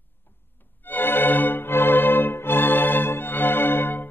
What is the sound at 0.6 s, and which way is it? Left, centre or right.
Music, left.